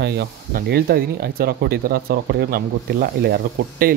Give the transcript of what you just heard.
ಅಯ್ಯೋ, ನಾನು ಹೇಳ್ತಾ ಇದ್ದೀನಿ 5,000 ಕೊಟ್ಟಿದ್ದಾರೆ, 10,000 ಕೊಟ್ಟಿದ್ದಾರೆ, ನಮ್ಗೆ ಗೊತ್ತಿಲ್ಲ, ಇಲ್ಲ ಯಾರು ಕೊಟ್ಟೇ.